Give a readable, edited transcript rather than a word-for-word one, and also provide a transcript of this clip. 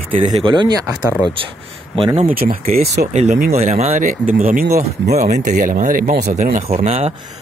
Desde Colonia hasta Rocha. Bueno, no mucho más que eso. El domingo de la madre, domingo nuevamente Día de la Madre, vamos a tener una jornada.